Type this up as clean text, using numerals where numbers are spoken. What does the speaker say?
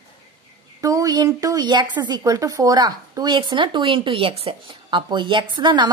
2 into x is equal to 4ஆ? 2xனா 2 into x. அப்போ X தான்.